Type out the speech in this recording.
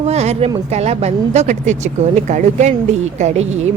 వారం కలబందొకటి తెచ్చుకొని కడుగండి, కడిగి.